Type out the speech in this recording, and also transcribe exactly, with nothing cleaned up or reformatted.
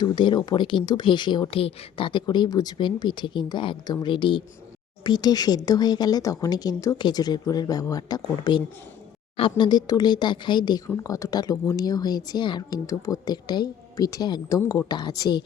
দুধের ওপরে কিন্তু ভেসে ওঠে, তাতে করেই বুঝবেন পিঠে কিন্তু একদম রেডি। পিঠে সেদ্ধ হয়ে গেলে তখনই কিন্তু খেজুরের গুড়ের ব্যবহারটা করবেন। আপনাদের তুলে দেখাই, দেখুন কতটা লোভনীয় হয়েছে, আর কিন্তু প্রত্যেকটাই পিঠে একদম গোটা আছে।